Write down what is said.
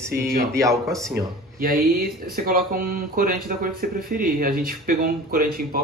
De álcool assim, ó. E aí você coloca um corante da cor que você preferir. A gente pegou um corante em pó.